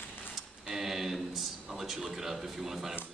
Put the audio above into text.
And I'll let you look it up if you want to find out.